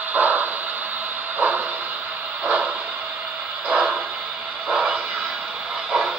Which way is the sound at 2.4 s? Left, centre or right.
Right.